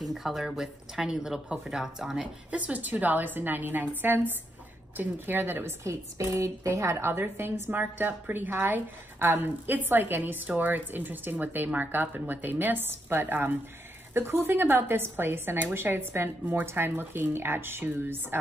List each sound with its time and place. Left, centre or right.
0.0 s speech: centre
2.5 s a woman's voice: right
5.9 s a woman's voice: right
7.1 s speech: right
7.7 s a woman's voice: right